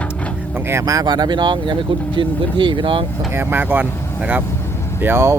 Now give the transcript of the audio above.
ต้องแอบมาก่อนนะพี่น้องยังไม่คุ้นชินพื้นที่พี่น้องต้องแอบมาก่อนนะครับ เดี๋ยว